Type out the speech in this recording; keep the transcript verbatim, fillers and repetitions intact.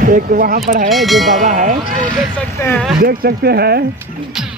एक वहाँ पर है जो बाबा है, देख सकते हैं, देख सकते हैं।